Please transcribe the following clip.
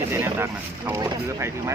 แต่แนวตักนะ เขาถือไผถือมัน